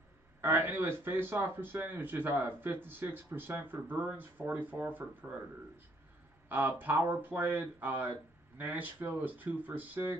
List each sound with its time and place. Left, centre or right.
0.4 s speech: right
6.5 s speech: right